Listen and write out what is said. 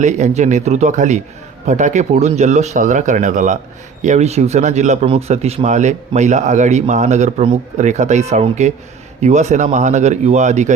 यांच्या नेतृत्वाखाली फटाके फोडून जल्लोष साजरा करण्यात आला. यावेळी शिवसेना जिल्हाप्रमुख सतीश महाले, महिला आघाडी महानगर प्रमुख रेखाताई साळुंके, युवासेना महानगर युवा अधिकारी.